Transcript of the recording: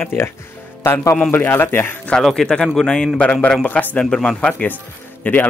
Ya, tanpa membeli alat ya. Kalau kita kan gunain barang-barang bekas dan bermanfaat guys. Jadi.